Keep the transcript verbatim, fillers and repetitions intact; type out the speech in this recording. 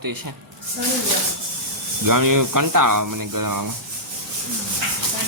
છે. ઘણી કંટાળો આવે મને ગળામાં.